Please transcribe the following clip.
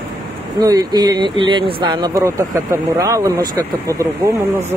Ну, или я не знаю, на воротах это муралы, может, как-то по-другому называют.